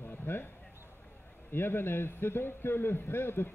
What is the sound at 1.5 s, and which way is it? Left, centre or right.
Speech, left.